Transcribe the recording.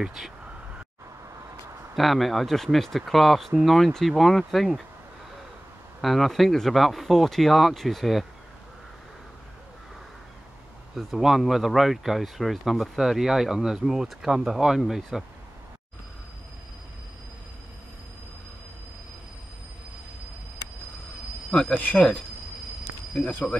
Damn it, I just missed a class 91, I think. And I think there's about 40 arches here. There's the one where the road goes through is number 38, and there's more to come behind me, so. Like a shed. I think that's what they